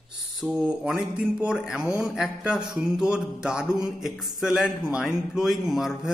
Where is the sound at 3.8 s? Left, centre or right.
Centre.